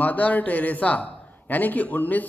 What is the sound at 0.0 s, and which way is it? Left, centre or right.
Speech, left.